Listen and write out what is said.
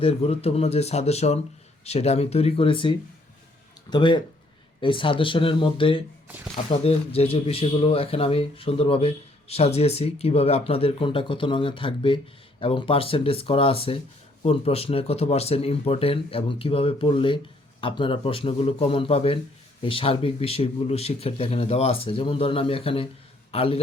গুরুত্বপূর্ণ যে সাজেশন সেটা আমি তৈরি করেছি। তবে এই সাজেশনের মধ্যে আপনাদের যে যে বিষয়গুলো এখানে আমি সুন্দরভাবে সাজিয়েছি, কিভাবে আপনাদের কোনটা কত নঙে থাকবে এবং পার্সেন্টেজ করা আছে, কোন প্রশ্নে কত পার্সেন্ট ইম্পর্টেন্ট এবং কিভাবে পড়লে আপনারা প্রশ্নগুলো কমন পাবেন, এই সার্বিক বিষয়গুলো শিক্ষার্থী এখানে দেওয়া আছে। যেমন ধরেন আমি এখানে আর্লি।